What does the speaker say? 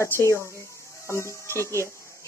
अच्छे ही होंगे, हम भी ठीक ही है।